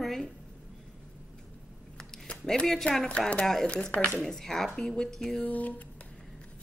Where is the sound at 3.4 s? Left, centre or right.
Centre.